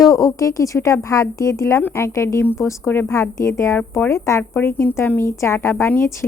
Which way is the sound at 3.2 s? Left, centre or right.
Left.